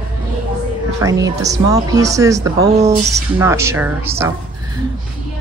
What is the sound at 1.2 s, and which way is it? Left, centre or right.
Speech, centre.